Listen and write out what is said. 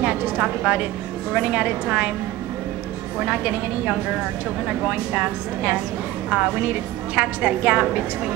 Can't just talk about it. We're running out of time. We're not getting any younger. Our children are growing fast, and we need to catch that gap between.